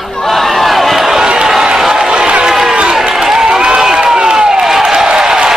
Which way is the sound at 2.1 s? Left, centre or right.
Right.